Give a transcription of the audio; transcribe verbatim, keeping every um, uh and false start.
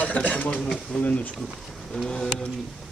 Якщо можна, хвилиночку. Ем,